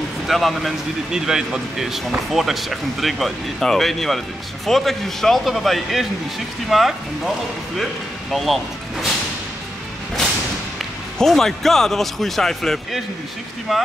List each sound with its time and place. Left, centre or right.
0.3 s speech: centre
10.8 s speech: centre